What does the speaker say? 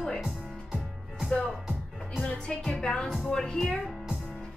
It. So you're going to take your balance board here.